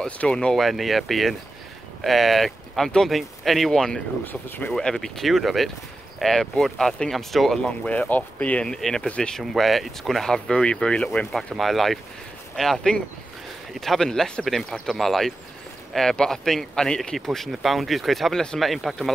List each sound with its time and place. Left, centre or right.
0.2 s speech: centre
0.6 s speech: centre
4.3 s speech: left
4.7 s speech: centre
7.6 s speech: left
8.6 s speech: centre
9.4 s speech: centre
11.3 s speech: centre
17.5 s speech: centre